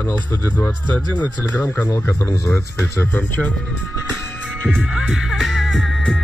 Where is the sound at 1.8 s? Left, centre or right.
Left.